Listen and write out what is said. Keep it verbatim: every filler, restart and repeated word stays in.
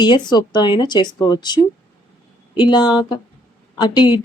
PS సోప్తో అయినా చేసుకోవచ్చు. ఇలా అటు ఇటు.